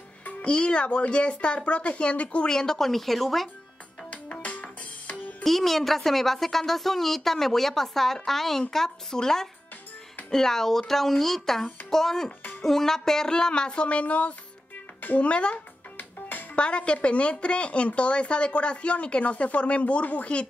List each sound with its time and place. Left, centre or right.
0.4 s a woman's voice: centre
4.1 s music: left
5.4 s a woman's voice: centre; by 15.6 s left
16.0 s music: left
16.5 s a woman's voice: left